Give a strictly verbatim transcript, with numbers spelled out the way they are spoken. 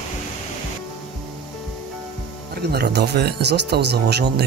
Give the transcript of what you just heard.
Park Narodowy został założony.